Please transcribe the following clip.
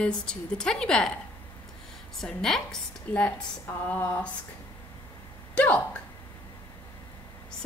To the teddy bear. So next, let's ask dog.